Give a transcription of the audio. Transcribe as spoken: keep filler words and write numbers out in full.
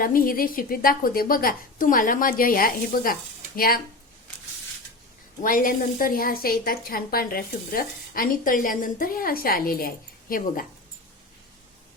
मी ही recipe दाखवते. बघा तुम्हाला माझ्या ह्या, हे बघा, ह्या वाळल्यानंतर ह्या अशा येतात छान पांढऱ्या शुभ्र आणि तळल्यानंतर ह्या अशा आलेल्या आहे. हे बघा.